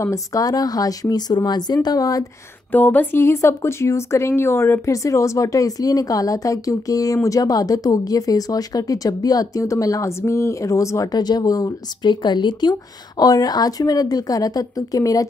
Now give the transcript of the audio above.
Mascara, Hashmi सुरमा जिंदाबाद। तो बस यही सब कुछ यूज़ करेंगी। और फिर से रोज़ वाटर इसलिए निकाला था क्योंकि मुझे अब आदत हो गई है फेस वॉश करके जब भी आती हूँ तो मैं लाजमी रोज़ वाटर जो है वो स्प्रे कर लेती हूँ। और आज भी मेरा दिल कर रहा था कि मेरा।